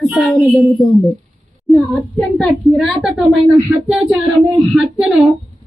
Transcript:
ప్రస్తావన జరుగుతోంది. అత్యంత కిరాతకమైన హత్యాచారము, హత్యను.